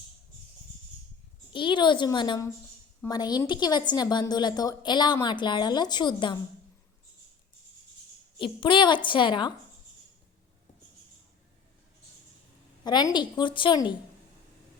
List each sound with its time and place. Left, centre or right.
1.5 s a woman's voice: centre
8.4 s a woman's voice: centre
12.8 s a woman's voice: centre